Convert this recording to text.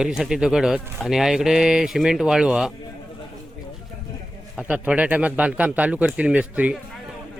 घरीसाठी दगडत आणि ह्या इकडे सिमेंट वाळवा. आता थोड्या टायमात बांधकाम चालू करतील मिस्त्री.